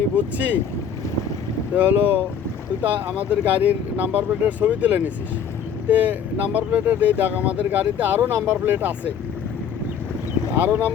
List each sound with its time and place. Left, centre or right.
0.3 s speech: right
1.7 s speech: right
10.5 s speech: right